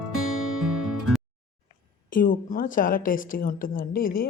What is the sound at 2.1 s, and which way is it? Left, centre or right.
A woman's voice, left.